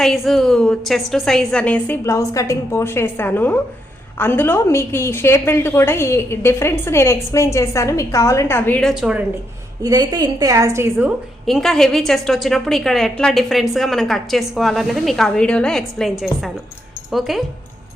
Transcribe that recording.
Size chest size అనేసి blouse cutting post చేశాను. అందులో మీకు ఈ షేప్ బెల్ట్ కూడా ఈ డిఫరెన్స్ నేను ఎక్స్ప్లెయిన్ చేశాను. మీకు కావాలంటే ఆ వీడియో చూడండి. ఇదైతే ఇంత యాజ్ టీజు. ఇంకా హెవీ చెస్ట్ వచ్చినప్పుడు ఇక్కడ ఎట్లా డిఫరెన్స్గా మనం కట్ చేసుకోవాలనేది మీకు ఆ వీడియోలో ఎక్స్ప్లెయిన్ చేశాను. ఓకే.